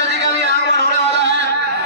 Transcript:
जी का भी आगमन होने वाला है।